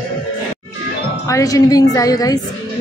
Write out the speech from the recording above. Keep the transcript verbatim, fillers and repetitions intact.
अहिले चाहिँ विङ्स आयो गाइस।